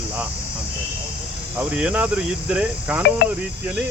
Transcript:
ಇಲ್ಲ ಅಂತೇಳಿ. ಅವ್ರು ಏನಾದರೂ ಇದ್ದರೆ ಕಾನೂನು ರೀತಿಯಲ್ಲಿ.